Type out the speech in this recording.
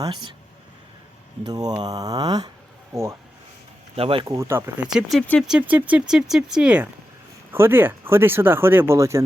Раз. Два. О. Давай кугута прикрий. Ціп, ціп, ціп, ціп, ціп, ціп, ціп, ціп, ціп. Ходи, ходи сюди, ходи, болотяний.